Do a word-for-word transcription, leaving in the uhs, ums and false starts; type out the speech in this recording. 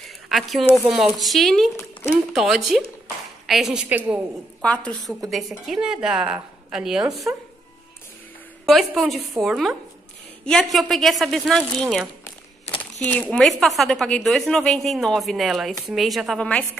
Aqui um Ovomaltine, um Toddy. Aí a gente pegou quatro sucos desse aqui, né, da Aliança. Dois pão de forma. E aqui eu peguei essa bisnaguinha, que o mês passado eu paguei dois e noventa e nove nela. Esse mês já tava mais